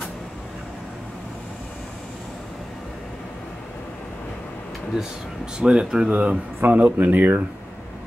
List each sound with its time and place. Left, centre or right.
5.6 s speech: centre; by 7.4 s right